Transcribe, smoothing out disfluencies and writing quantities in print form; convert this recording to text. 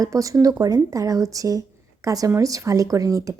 পছন্দ করেন তারা হচ্ছে কাঁচামরিচ ফালি করে নিতে।